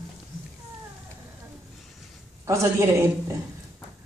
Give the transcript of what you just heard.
Cosa direbbe?